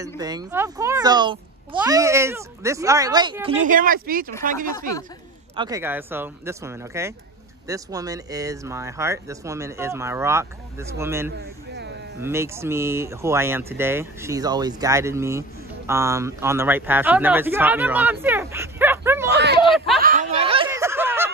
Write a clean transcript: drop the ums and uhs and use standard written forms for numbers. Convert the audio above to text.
Things. Of course. So she is this. All right, wait. Can you hear my speech? I'm trying to give you a speech. Okay, guys. So this woman, okay? This woman is my heart. This woman is my rock. This woman makes me who I am today. She's always guided me on the right path. She's never taught me wrong. Your other mom's here. Your other mom's here. Oh my God.